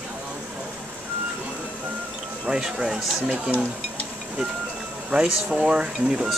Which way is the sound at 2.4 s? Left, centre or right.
Centre.